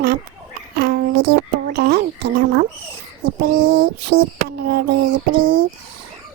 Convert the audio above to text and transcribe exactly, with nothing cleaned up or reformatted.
நான் வீடியோ போடுறேன் தினமும். எப்படி ஃபீட் பண்ணுறது, எப்படி.